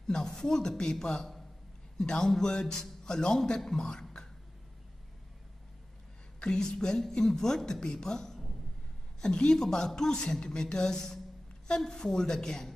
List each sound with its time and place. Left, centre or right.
0.0 s a man's voice: centre
6.4 s a man's voice: left